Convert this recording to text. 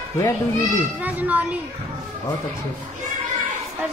Where do you live? Rajnauli. बहुत अच्छे।